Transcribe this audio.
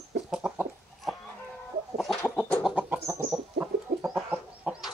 (no speech)